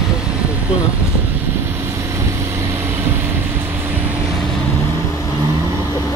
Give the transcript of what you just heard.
But.